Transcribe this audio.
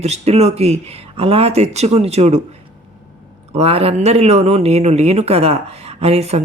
దృష్టిలోకి అలా తెచ్చుకుని చూడు. వారందరిలోనూ నేను లేను కదా అని.